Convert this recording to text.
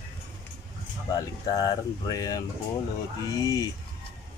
Baliktaran Brembo, Lodi.